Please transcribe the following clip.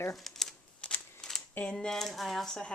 And then I also have